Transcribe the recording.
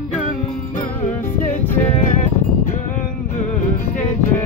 Gündüz gece, gündüz gece.